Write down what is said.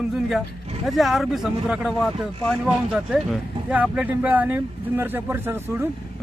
समजून घ्या, जे अरबी समुद्राकडे वाहत पाणी वाहून जाते, ते आपल्या डिंभ्या आणि जुन्नरच्या परिसरात सोडून.